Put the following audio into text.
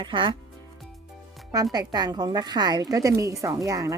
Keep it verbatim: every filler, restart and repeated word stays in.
นะคะ ความแตกต่างของตะข่ายก็จะมีอีกสองอย่างนะ